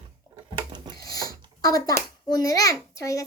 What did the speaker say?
아, 맞다. 오늘은 저희가